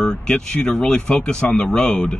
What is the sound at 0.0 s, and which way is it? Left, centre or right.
Speech, centre.